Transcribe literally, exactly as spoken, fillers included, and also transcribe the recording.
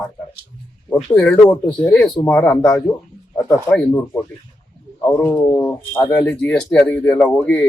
ಮಾಡ್ತಾರೆ. ಒಟ್ಟು ಎರಡು ಒಟ್ಟು ಸೇರಿ ಸುಮಾರು ಅಂದಾಜು ಹತ್ತತ್ರ ಇನ್ನೂರು ಕೋಟಿ. ಅವರು ಅದರಲ್ಲಿ G S T ಅದು ಇದು ಎಲ್ಲ ಹೋಗಿ.